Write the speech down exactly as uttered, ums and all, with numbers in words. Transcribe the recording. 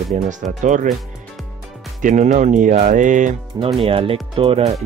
Bien, nuestra torre tiene una unidad de una unidad lectora.